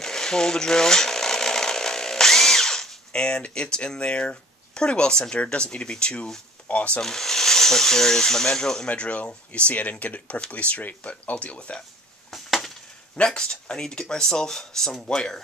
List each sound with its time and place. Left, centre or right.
0.0 s a sound: centre
3.1 s speech: centre
7.0 s speech: centre
8.8 s speech: left
12.3 s a sound: centre
13.1 s speech: centre